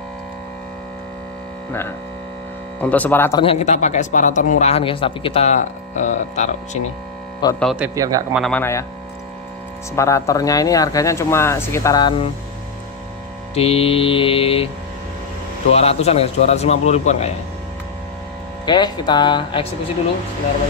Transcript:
Nah, untuk separatornya kita pakai separator murahan guys, tapi kita taruh sini baut-bautnya biar nggak kemana-mana ya. Separatornya ini harganya cuma sekitaran di 200-an guys, 250 ribuan kayaknya. Oke, kita eksekusi dulu.